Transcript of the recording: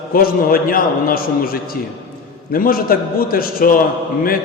Кожного дня у нашому житті. Не може так бути, що ми